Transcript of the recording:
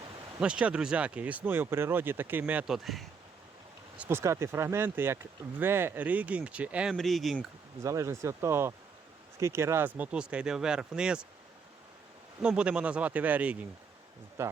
Ну що, друзяки, існує в природі такий метод спускати фрагменти, як V-rigging чи M-rigging, в залежності від того, скільки раз мотузка йде вверх-вниз. Ну, будемо називати V-rigging. Так.